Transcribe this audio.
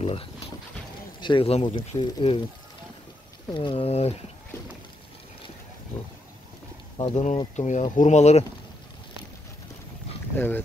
Şey ıhlamur diyorum. Adını unuttum ya. Hurmaları. Evet.